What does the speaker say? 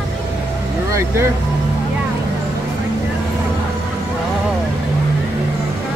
You're right there? Yeah. Oh.